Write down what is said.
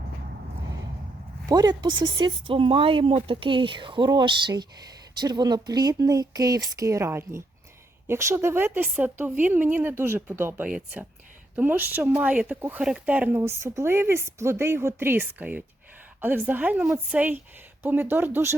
Поряд по сусідству маємо такий хороший червоноплідний київський ранній. Якщо дивитися, то він мені не дуже подобається, тому що має таку характерну особливість, плоди його тріскають. Але в загальному цей помідор дуже